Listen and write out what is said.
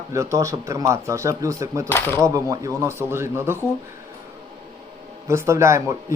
Для того, щоб триматися. А ще плюс, як ми то все робимо і воно все лежить на даху, виставляємо.